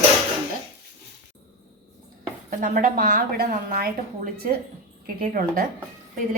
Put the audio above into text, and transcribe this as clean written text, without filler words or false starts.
ഉണ്ട്. അപ്പം നമ്മുടെ മാവ് ഇവിടെ നന്നായിട്ട് പുളിച്ച് കിട്ടിയിട്ടുണ്ട്. അപ്പോൾ ഇതിൽ.